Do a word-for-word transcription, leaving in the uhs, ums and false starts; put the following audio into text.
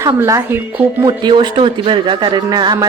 थांबला ही खूप मोठी गोष्ट होती बरं का, कारण आम्हाला.